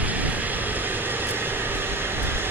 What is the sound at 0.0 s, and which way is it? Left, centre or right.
Vehicle, right.